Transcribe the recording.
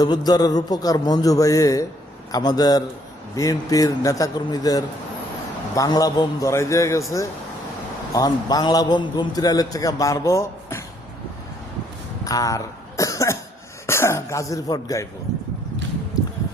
দেবদ্বারের রূপকার মঞ্জু ভাইয়ে আমাদের বিএনপির নেতাকর্মীদের বাংলা বোম ধরাই দিয়ে গেছে। এখন বাংলা বোম গুমতিরালের থেকে মারবো আর গাজীর ফট গাইব।